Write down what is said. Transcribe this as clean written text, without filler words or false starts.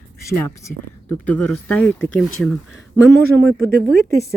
В шляпці. Тобто виростають таким чином. Ми можемо й подивитися.